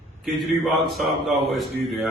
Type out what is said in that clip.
کیجریوال صاحب دا OSD رہیا۔